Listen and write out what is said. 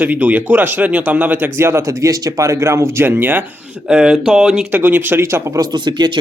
Przewiduje. Kura średnio tam nawet jak zjada te 200 parę gramów dziennie, to nikt tego nie przelicza, po prostu sypiecie.